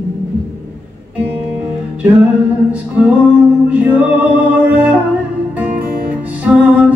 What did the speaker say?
Just close your eyes.